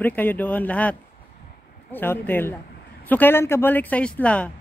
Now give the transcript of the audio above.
Kayo doon lahat sa Oo, libre hotel. lang. So kailan ka balik sa isla?